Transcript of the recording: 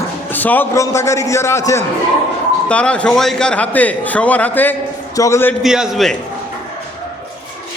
সহগ্রন্থাগারিক যারা আছেন তারা সবাইকার হাতে, সবার হাতে চকলেট দিয়ে আসবে।